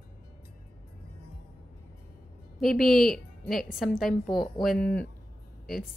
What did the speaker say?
Maybe next sometime po when it's